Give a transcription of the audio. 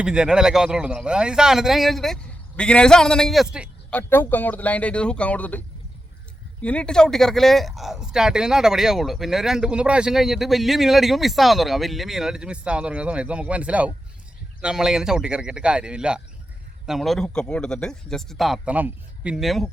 ബിബിൻചേട്ടന്റെ ഇടയിലൊക്കെ മാത്രമേ ഉള്ളൂ. അപ്പോൾ ഈ സാധനത്തിന് എങ്ങനെ വെച്ചിട്ട് ബിഗിനേഴ്സ് ആണെന്നുണ്ടെങ്കിൽ ജസ്റ്റ് ഒറ്റ ഹുക്കം കൊടുത്തില്ല, അതിന്റെ ആയിട്ട് ഹുക്കം കൊടുത്തിട്ട് ഇങ്ങനെ ഇട്ട് ചവിട്ടിക്കറക്കലേ സ്റ്റാർട്ടിങ്ങിൽ നടപടിയാവുള്ളൂ. പിന്നെ ഒരു 2-3 പ്രാവശ്യം കഴിഞ്ഞിട്ട് വലിയ മീനുകൾ അടിക്കുമ്പോൾ മിസ്സാവാൻ തുടങ്ങാം. വലിയ മീനുകൾ അടിച്ച് മിസ്സാവാൻ തുടങ്ങുന്ന സമയത്ത് നമുക്ക് മനസ്സിലാവും നമ്മളിങ്ങനെ ചവിട്ടിക്കറക്കിയിട്ട് കാര്യമില്ല, നമ്മളൊരു ഹുക്കപ്പ് കൊടുത്തിട്ട് ജസ്റ്റ് താത്തണം. പിന്നെയും.